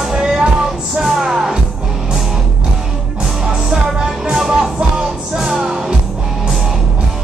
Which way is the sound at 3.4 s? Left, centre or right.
Centre.